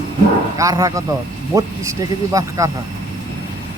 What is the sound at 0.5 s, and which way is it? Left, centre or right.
Speech, centre.